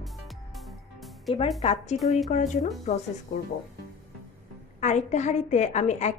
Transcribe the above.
এবার কাচ্চি তৈরি করার জন্য প্রসেস করব। আরেকটা হাঁড়িতে আমি 1